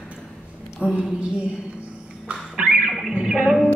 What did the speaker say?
Oh, yes.